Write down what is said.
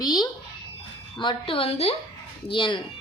B மட்டு வந்து என்.